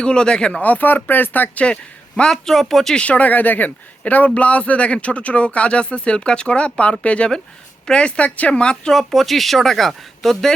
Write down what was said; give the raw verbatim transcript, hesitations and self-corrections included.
এগুলো দেখেন, offer price থাকছে মাত্র পঁচিশশো টাকায়। দেখেন, এটা আবার ব্লাউজে দেখেন ছোট ছোট কাজ আছে, সেলফ কাজ করা, পার পেয়ে যাবেন। প্রাইস থাকছে মাত্র পঁচিশশো টাকা। তো।